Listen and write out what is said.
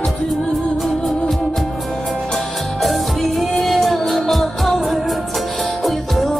Do. I fill my heart with.